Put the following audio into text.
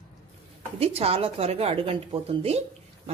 ఇది చాలా త్వరగా అడుగంటిపోతుంది.